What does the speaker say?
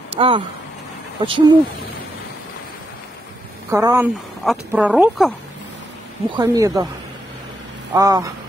А почему Коран от пророка Мухаммеда, а